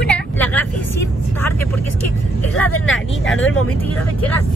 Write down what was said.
La gracia es ir tarde, porque es que es la adrenalina, ¿no? Del momento y una vez llegas.